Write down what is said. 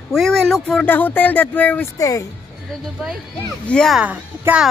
We will look for the hotel that where we stay. The Dubai? Yeah, come.